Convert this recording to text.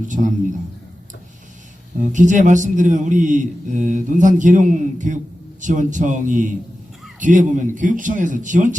전합니다. 기재에 말씀드리면 우리 논산 계룡교육지원청이 뒤에 보면 교육청에서 지원청.